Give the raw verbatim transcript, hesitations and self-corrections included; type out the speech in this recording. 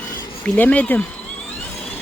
Bilemedim.